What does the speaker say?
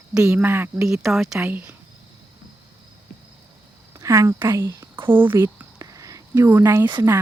ดีมาก ดีต่อใจ ห่างไกลโควิด อยู่ในสนาม